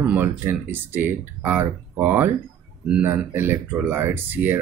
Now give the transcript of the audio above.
Molten state are called nonelectrolytes. Here